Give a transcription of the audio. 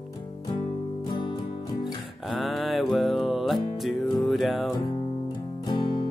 I will let you down.